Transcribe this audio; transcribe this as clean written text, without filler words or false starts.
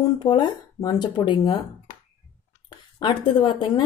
Spoon போல் மஞ்சள் பொடிங்க. அடுத்தது பார்த்திங்கன்னா